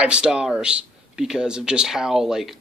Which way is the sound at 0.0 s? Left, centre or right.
Centre.